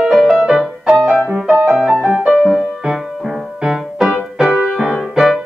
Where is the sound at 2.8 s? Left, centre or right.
Centre.